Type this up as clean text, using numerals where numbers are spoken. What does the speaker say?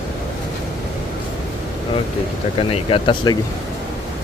Okey, kita akan naik ke atas lagi.